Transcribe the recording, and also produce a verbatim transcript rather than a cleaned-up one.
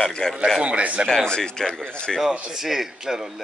Claro, claro, La cumbre, la cumbre. Sí, claro, sí. No, sí, claro.